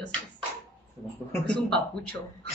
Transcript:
Es un papucho.